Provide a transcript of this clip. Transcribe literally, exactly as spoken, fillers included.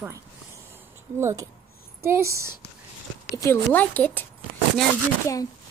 Right. Look at this. If you like it, now you can.